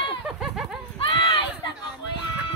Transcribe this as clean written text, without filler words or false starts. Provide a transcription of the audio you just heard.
Ay, stop mo, kuya!